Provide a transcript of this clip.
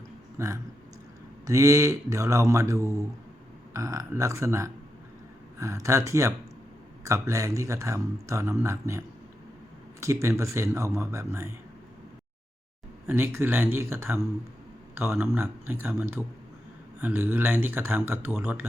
นะ ทีนี้เดี๋ยวเรามาดู ลักษณะ ถ้าเทียบ กับแรงที่กระทำต่อน้ำหนักเนี่ย คิดเป็นเปอร์เซ็นต์ออกมาแบบไหน อันนี้คือแรงที่กระทำ ต่อน้ำหนักในการบรรทุก หรือแรงที่กระทำกับตัวรถ